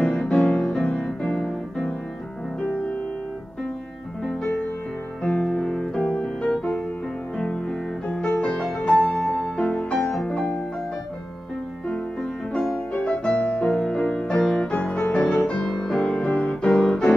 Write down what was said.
(no speech)